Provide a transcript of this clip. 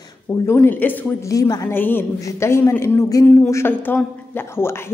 واللون الأسود ليه معنيين، مش دايما انه جن وشيطان، لا هو أحيانا.